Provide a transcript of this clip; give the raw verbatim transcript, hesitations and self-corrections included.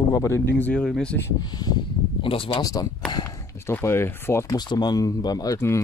War bei den Dingen serienmäßig. Und das war's dann. Ich glaube, bei Ford musste man beim alten